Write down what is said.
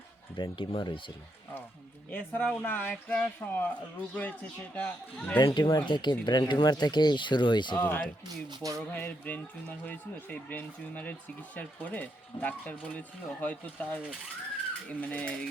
Brain tumour হয়েছিল। ও, এছাড়াও না একটা রোগ রয়েছে, সেটা ব্রেন টিউমার থেকেই শুরু হয়েছে কিন্তু। আর কি বড় ভাইয়ের ব্রেন টিউমার হয়েছিল, সেই ব্রেন টিউমারের চিকিৎসার পরে ডাক্তার বলেছিল হয়তো তার মানে।